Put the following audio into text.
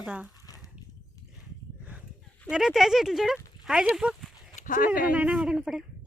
అరే తేజ, ఇట్లా చూడు, హాయ్ చెప్పు. నాయనా పడండి పడే.